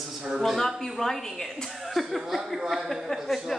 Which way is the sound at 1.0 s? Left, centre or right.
Centre.